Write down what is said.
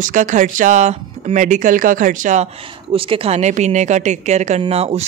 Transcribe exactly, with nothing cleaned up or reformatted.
उसका खर्चा, मेडिकल का खर्चा, उसके खाने पीने का टेक केयर करना, उस।